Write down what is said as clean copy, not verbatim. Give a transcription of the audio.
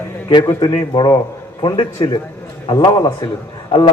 কেউ কেউ তিনি বড় পণ্ডিত ছিলেন, আল্লাহওয়ালা ছিলেন। আল্লাহ।